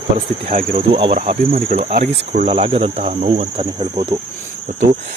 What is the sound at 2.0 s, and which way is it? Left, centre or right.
Speech, right.